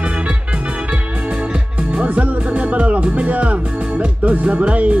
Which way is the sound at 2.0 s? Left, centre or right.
Right.